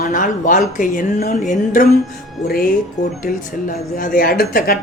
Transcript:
ஆனால் வாழ்க்கை என்றும் ஒரே கோட்டில் செல்லாது. அதை அடுத்த கட்ட.